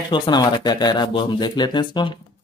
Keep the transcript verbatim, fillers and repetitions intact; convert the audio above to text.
Question हमारा क्या कह रहा है वो हम देख लेते हैं इसको।